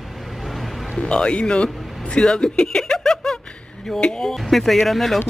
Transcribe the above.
Ay, no. Si das miedo. Yo. Me está llorando el ojo.